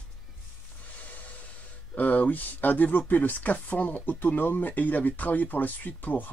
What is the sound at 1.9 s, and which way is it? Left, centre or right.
Speech, left.